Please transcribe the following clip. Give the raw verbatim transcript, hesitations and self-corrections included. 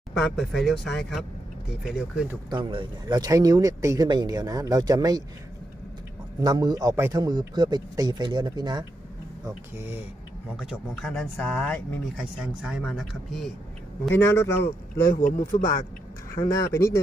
ปาล์มเปิดไฟเลี้ยวซ้ายครับ ตีไฟเลี้ยวขึ้นถูกต้องเลยเนี่ยเราใช้นิ้วเนี่ยตีขึ้นไปอย่างเดียวนะ เราจะไม่ นำมือออกไปทั้งมือเพื่อไปตีไฟเลี้ยวนะพี่นะ โอเค มองกระจกมองข้างด้านซ้าย ไม่มีใครแซงซ้ายมานะครับพี่ ให้หน้ารถเราเลยหัวมุมฟุตบาทข้างหน้าไปนิดนึง